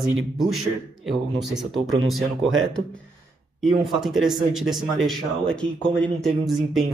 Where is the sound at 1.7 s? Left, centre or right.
Centre.